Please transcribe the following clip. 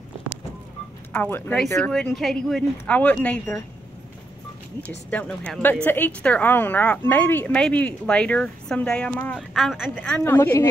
I wouldn't either. Gracie wouldn't, Katie wouldn't. I wouldn't either. You just don't know how to live. But to each their own, right? Maybe later someday I might. I'm not getting